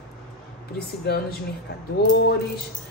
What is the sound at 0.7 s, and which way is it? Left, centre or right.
Speech, left.